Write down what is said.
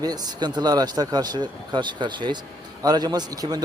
Bir sıkıntılı araçla karşı karşıyayız. Aracımız 2004.